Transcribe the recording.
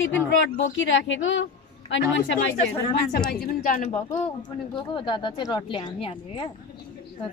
पनि रड बोकिराखेको अनि मन्सा माइजू पनि जानुभएको, ऊ पनि गएको, दादा चाहिँ रडले हानिहाल्यो क्या।